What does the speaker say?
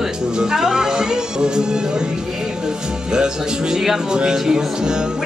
How old is she? There's a tree She got moldy cheese.